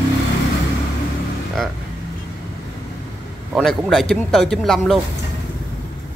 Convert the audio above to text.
Đó. Con này cũng đời 94 95 luôn.